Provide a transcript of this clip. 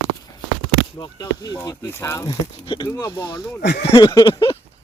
บอกเจ้าที่ผิดไปเช้านึกว่าบ่อนู่น